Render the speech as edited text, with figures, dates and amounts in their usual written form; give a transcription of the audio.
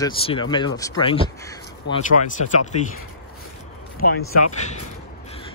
It's, you know, middle of spring. I want to try and set up the Pinesap.